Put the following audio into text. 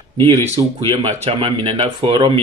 Ni Irisiw kun ye maa caman minɛ n'a fɔ yɔrɔ min.